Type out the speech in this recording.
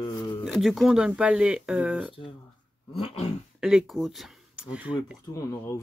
Du coup, on donne pas les côtes. En tout et pour tout, on aura